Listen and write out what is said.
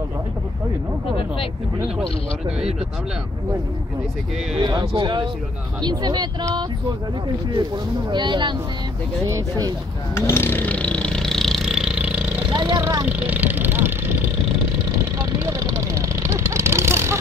Está bien, ¿no? Está perfecto. Después te muestro un cuadrito que hay una tabla que te dice qué accesorio le sirve a cada máquina. 15 metros. Chicos, aléjense por lo menos y adelante. Sí, sí. Ya de arranque. Conmigo que tengo miedo.